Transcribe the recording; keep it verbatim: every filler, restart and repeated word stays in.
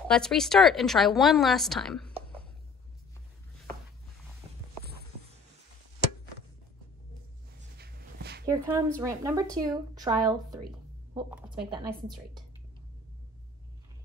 Let's restart and try one last time. Here comes ramp number two, trial three. Oh, let's make that nice and straight.